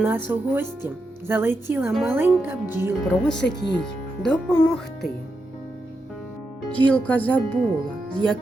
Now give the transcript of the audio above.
Нас у гості залетіла маленька бджілка, просить їй допомогти. Бджілка забула, з